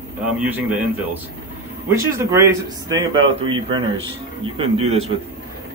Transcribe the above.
I'm using the infills, which is the greatest thing about 3D printers. You couldn't do this with